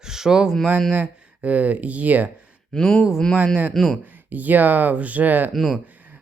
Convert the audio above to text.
Що в мене є? Ну, в мене, ну, я вже, ну,